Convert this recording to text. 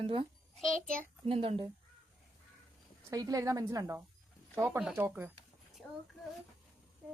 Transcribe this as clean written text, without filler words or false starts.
എന്തുവാ? പിന്നെന്തുണ്ട്? സ്ലേറ്റിൽ എഴുതാൻ പെൻസിലുണ്ടോ? ചോക്കുണ്ടോ? Chalk. Chalk.